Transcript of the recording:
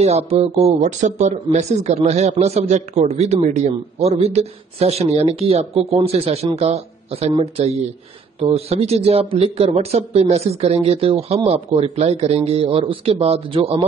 आपको व्हाट्सएप पर मैसेज करना है अपना subject code with medium और विद सेशन, यानी कि आपको कौन से सेशन का असाइनमेंट चाहिए। तो सभी चीजें आप लिखकर व्हाट्सएप पे मैसेज करेंगे तो हम आपको रिप्लाई करेंगे। और उसके बाद जो